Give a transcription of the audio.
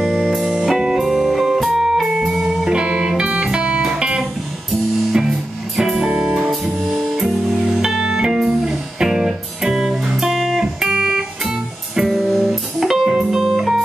(no speech)